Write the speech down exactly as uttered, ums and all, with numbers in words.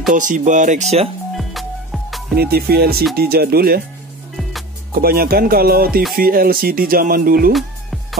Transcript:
Toshiba Rexia. Ini T V L C D jadul ya. Kebanyakan kalau T V L C D zaman dulu.